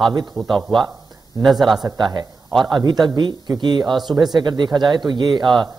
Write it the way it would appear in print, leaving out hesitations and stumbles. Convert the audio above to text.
प्रभावित होता हुआ नजर आ सकता है। और अभी तक भी, क्योंकि सुबह से अगर देखा जाए तो ये